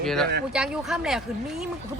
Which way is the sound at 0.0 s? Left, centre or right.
Centre.